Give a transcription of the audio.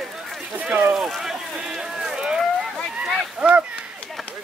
Let's go. Up.